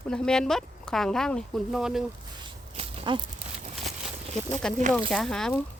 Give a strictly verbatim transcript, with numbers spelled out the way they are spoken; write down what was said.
คุณน่ะแมนเบิดข้างทางนี่คุณนอหนึ่ง เอา เก็บน้ำกันพี่น้องจ๋าหาบุ